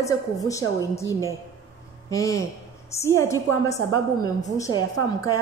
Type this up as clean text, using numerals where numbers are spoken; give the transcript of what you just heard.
Kuvusha wengine. Si ati kwamba sababu umemvusha yafaa mkae.